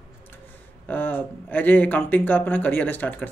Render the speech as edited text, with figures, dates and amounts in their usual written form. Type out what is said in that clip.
As a accounting का अपना career start कर।